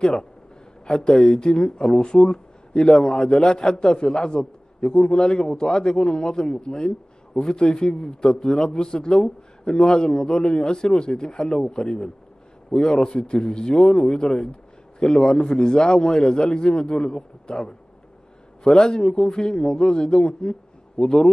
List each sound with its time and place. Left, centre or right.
0.0 s speech: left